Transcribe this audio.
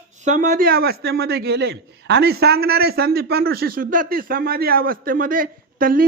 समाधी अवस्थेमध्ये गेले आणि सांगणारे संदीपन ऋषी सुद्धा ती समाधी अवस्थेमध्ये तल्लीन.